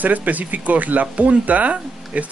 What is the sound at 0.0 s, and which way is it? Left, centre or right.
Speech, right.